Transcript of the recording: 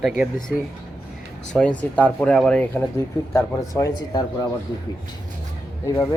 একটা গ্যাপ দিছি 6 ইঞ্চি, তারপরে আবার এখানে 2 ফিট, তারপরে 6 ইঞ্চি, তারপরে আবার 2 ফিট, এইভাবে।